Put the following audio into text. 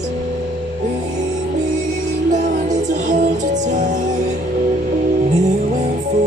Baby, now I need to hold you tight. Now.